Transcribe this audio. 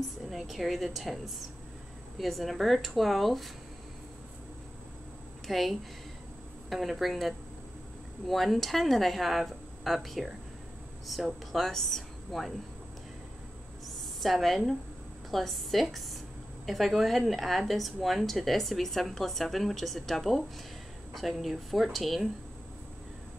And I carry the tens because the number 12, okay, I'm going to bring the 1 10 that I have up here. So plus 1. 7 plus 6. If I go ahead and add this 1 to this, it'd be 7 plus 7, which is a double. So I can do 14.